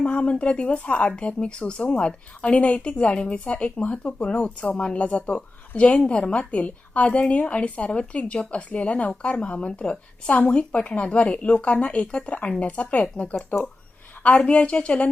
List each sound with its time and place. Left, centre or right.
0.0 s a woman's voice: left